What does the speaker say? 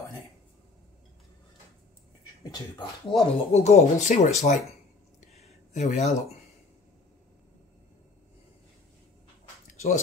It shouldn't be too bad. We'll have a look. We'll go. We'll see what it's like. There we are, look. So let's